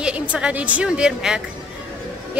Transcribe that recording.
إمتى غادي تجي وندير معاك.